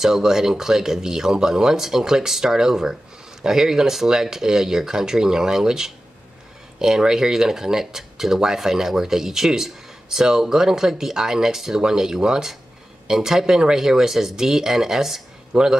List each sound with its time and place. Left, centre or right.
0.0 s speech: centre
15.5 s a man's voice: right